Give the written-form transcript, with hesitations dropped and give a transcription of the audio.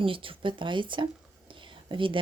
Повністю впитається, війде.